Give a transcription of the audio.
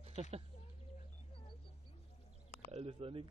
Kalt ist da nichts.